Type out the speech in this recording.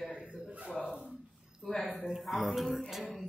Exhibit 12, who has been coughing and